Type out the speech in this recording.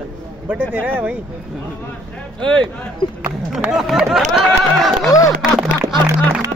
Birthday तेरा है भाई।